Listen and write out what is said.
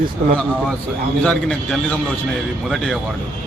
నిజానికి నాకు జర్నలిజంలో వచ్చిన ఇది మొదటి అవార్డు.